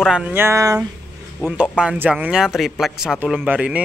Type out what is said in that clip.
Ukurannya untuk panjangnya triplek satu lembar ini